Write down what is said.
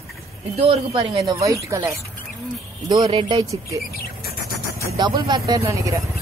இதோ இருக்கு பாருங்க இந்த ஒயிட் கலர், இதோ ரெட் ஐ சிக்கு, டபுள் ஃபேக்டர்னு நினைக்கிறேன்.